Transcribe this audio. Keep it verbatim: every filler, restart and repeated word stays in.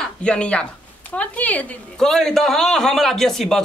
यानी आब कथी है दीदी? कहि दह हमरा बेसी।